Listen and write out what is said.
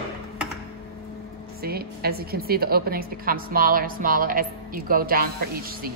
See, as you can see, the openings become smaller and smaller as you go down for each seed.